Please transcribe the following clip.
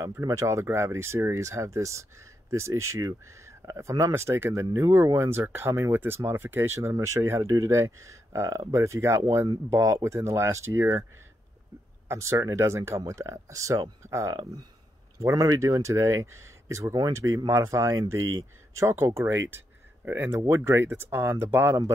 Pretty much all the Gravity series have this issue. If I'm not mistaken, the newer ones are coming with this modification that I'm going to show you how to do today. But if you got one bought within the last year, I'm certain it doesn't come with that. So what I'm going to be doing today is we're going to be modifying the charcoal grate and the wood grate that's on the bottom, but